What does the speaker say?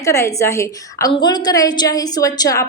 करायचं आहे, आंघोळ करायची आहे स्वच्छ.